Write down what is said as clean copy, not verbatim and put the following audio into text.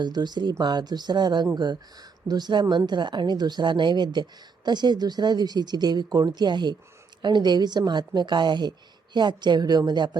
दुसरी माळ, दुसरा रंग, दुसरा मंत्र आणि दुसरा नैवेद्य, तसेच दुसऱ्या दिवशीची देवी कोणती आहे आणि देवीचं महात्म्य काय आहे हे आजच्या व्हिडिओमध्ये आपण.